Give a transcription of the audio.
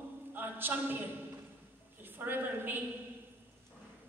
Our champion, will forever remain.